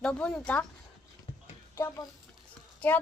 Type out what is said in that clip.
너 본다. 저번.